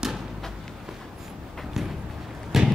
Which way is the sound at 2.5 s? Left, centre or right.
Centre.